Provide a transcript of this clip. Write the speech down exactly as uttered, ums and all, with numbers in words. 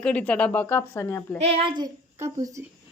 कडीचा डबा कापसाने आपल्या. ए आजी, कापूस दे.